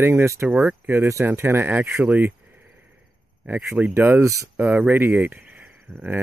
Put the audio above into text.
Getting this to work, this antenna actually does radiate.